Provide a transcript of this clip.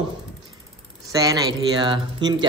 Xe này thì nghiêm chỉnh.